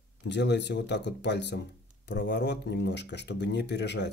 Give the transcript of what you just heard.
Делаете вот так вот пальцем проворот немножко, чтобы не пережать.